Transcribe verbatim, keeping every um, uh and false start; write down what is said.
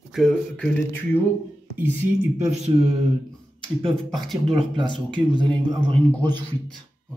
Que, que les tuyaux ici, ils peuvent se, ils peuvent partir de leur place. Ok, vous allez avoir une grosse fuite.